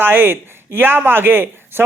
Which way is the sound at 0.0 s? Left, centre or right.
Right.